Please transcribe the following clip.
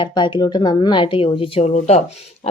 പാക്കിലോട്ട് നന്നായിട്ട് യോജിച്ചോളൂ കേട്ടോ.